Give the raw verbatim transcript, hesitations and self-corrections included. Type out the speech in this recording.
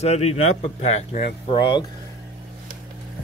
Setting up a Pac-Man frog.